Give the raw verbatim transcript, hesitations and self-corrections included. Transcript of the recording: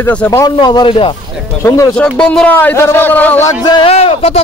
বাউন্ন হাজার। এটা সুন্দর। বন্ধুরা, ঈদের বাজার লাগছে। কত?